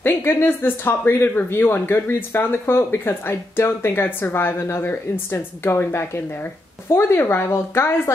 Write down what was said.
Thank goodness this top-rated review on Goodreads found the quote, because I don't think I'd survive another instance going back in there. Before the arrival, guys